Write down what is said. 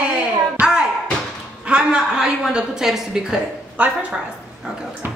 All right. How you want the potatoes to be cut? Like French fries. Okay.